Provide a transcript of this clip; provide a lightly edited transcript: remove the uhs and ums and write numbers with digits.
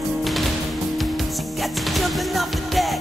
She got you jumping off the deck.